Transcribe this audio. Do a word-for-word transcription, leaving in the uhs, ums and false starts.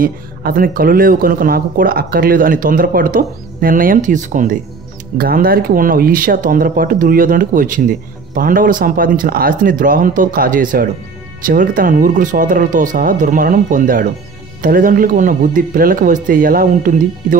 అతనికి కళ్ళు లేవు కనుక నాకు కూడా అక్కర్లేదు అని తొందరపాటుతో నిర్ణయం తీసుకుంది. గాంధారికి ఉన్న ఈర్ష్య తొందరపాటు దుర్యోధనుడికి వచ్చింది. పాండవులు సంపాదించిన ఆస్తిని ద్రోహంతో కాజేశాడు. చివరికి తన నూరుగురు సోదరులతో సహా దుర్మరణం పొందాడు. తల్లిదండ్రులకు ఉన్న బుద్ధి పిల్లలకు వస్తే ఎలా ఉంటుంది? ఇది.